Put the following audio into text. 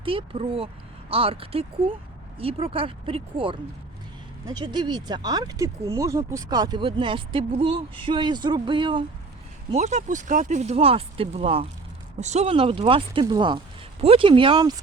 Про Арктику і про Каприкорн. Значить, дивіться, Арктику можна пускати в одне стебло, що я і зробила. Можна пускати в два стебла. Ось вона в два стебла. Потім я вам